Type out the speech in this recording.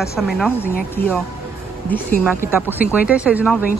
Essa menorzinha aqui, ó, de cima, que tá por R$ 56,90.